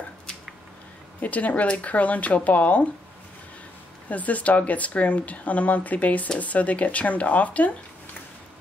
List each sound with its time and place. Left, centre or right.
1.2 s speech: left
4.1 s speech: left